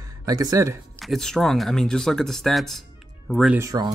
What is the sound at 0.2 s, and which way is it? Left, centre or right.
Speech, centre.